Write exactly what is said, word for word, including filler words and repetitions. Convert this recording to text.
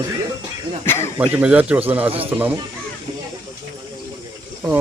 మంచి మెజార్టీ వస్తుందని ఆశిస్తున్నాము.